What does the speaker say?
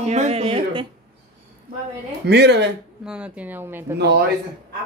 Quiero ver este. Va a ver, ¿eh? Mire, ve. No, no tiene aumento. No, dice.